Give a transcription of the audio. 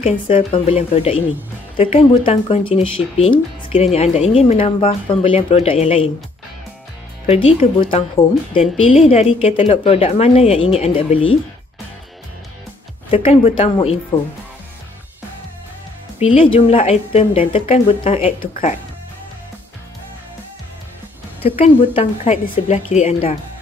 Cancel pembelian produk ini. Tekan butang Continue Shipping sekiranya anda ingin menambah pembelian produk yang lain. Pergi ke butang Home dan pilih dari katalog produk mana yang ingin anda beli. Tekan butang More Info. Pilih jumlah item dan tekan butang Add to Cart. Tekan butang Cart di sebelah kiri anda.